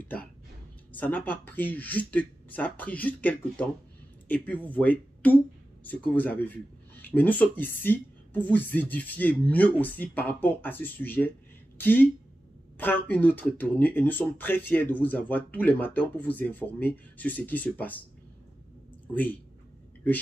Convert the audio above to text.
Ça n'a pas pris juste, ça a pris juste quelques temps et puis vous voyez tout ce que vous avez vu. Mais nous sommes ici pour vous édifier mieux aussi par rapport à ce sujet qui prend une autre tournure et nous sommes très fiers de vous avoir tous les matins pour vous informer sur ce qui se passe. Oui. Le